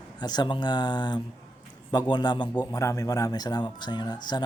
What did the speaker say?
At sa mga baguhan lamang po, marami marami salamat po sa inyo lahat. Sana.